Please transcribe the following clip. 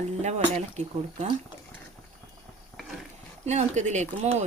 നല്ലപോലെ ഇളക്കി കൊടുക്കാം. ഇനി നമുക്കിതിലേക്ക് മോര്.